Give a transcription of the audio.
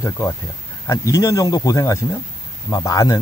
될 것 같아요. 한 2년 정도 고생하시면 아마 많은